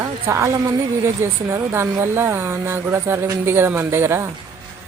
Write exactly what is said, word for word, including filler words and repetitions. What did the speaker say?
చాలామంది వీడియో చేస్తున్నారు. దానివల్ల నాకు కూడా సరే ఉంది కదా మన దగ్గర.